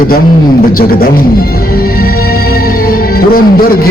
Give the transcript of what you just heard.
Jagdamb Jagdamb Purandar.